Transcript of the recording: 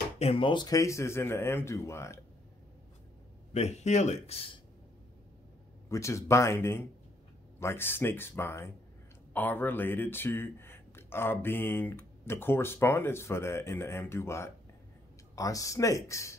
In most cases in the Amduat, the helix, which is binding, like snake spine, are related to being the correspondence for that in the Amduat are snakes.